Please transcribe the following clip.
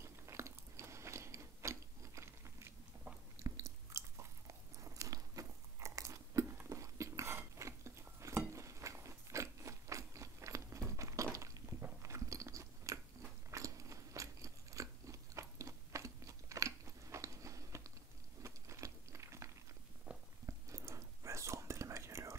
Ve son dilime geliyorum.